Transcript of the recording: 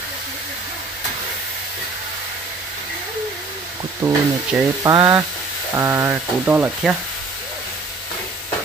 Kuv tus niam tsev pab kuv do lawm thiab.